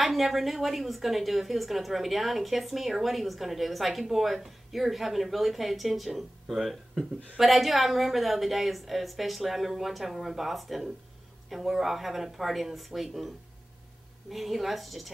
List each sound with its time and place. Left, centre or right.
0.0 s a woman's voice: centre
14.3 s a woman's voice: centre